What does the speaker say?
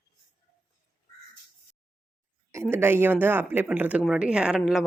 இந்த டையை வந்து அப்ளை பண்ணுறதுக்கு முன்னாடி ஹேரை நல்லா.